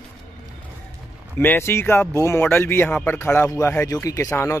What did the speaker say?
मैसी का वो मॉडल भी यहाँ पर खड़ा हुआ है जो कि किसानों।